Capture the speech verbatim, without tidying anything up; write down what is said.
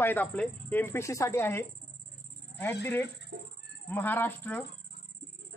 आहेत आपले. M P S सीसाठी आहे at the rate Maharashtra.